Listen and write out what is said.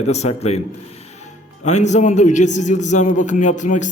Da saklayın. Aynı zamanda ücretsiz yıldızname bakımı yaptırmak